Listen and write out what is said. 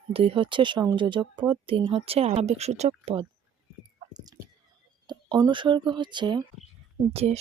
2 হচ্ছে সংযোজক পদ, 3 হচ্ছে আবেগসূচক পদ। অনুসর্গ হচ্ছে যে